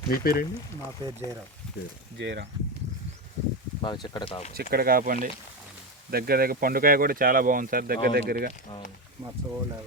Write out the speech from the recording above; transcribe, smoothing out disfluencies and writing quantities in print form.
మీ పేరండి? నా పేరు జయరావు. పేరు జయరాం. బాగా చిక్కడ కాపు. చిక్కడ కాపండి. దగ్గర దగ్గర పండుకాయ కూడా చాలా బాగుంది సార్, దగ్గర దగ్గరగా. అవును. మచ్చ.